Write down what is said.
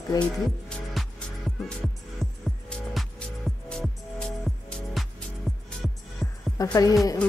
गई थी। और